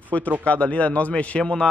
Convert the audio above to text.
Foi trocado ali, nós mexemos